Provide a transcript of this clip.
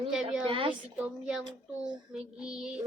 Macam yang Maggi tom yum tu, Maggi.